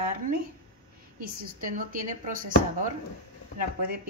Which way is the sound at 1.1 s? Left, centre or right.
Right.